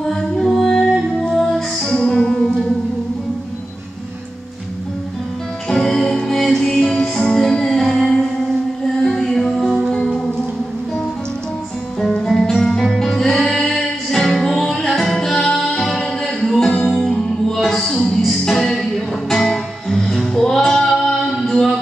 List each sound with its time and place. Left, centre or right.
0.0 s music: centre
5.7 s music: centre
12.0 s music: centre